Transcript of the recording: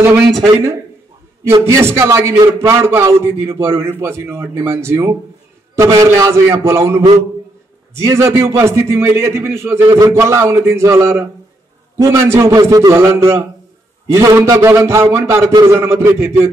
पनि छैन। यो देशका लागि मेरो प्राणको आहुति दिनु पर्यो भने पछि नहट्ने मान्छे हुँ। तपाईँहरूले आज यहाँ बोलाउनु भयो, जे जति उपस्थिति मैले यति पनि सोचेको थिएँ कसलाई आउन दिन्छ होला र को मान्छे उपस्थित होलान् र। हिजो हुन त गगन थापामा पनि 12-13 जना मात्रै थिए त्यो।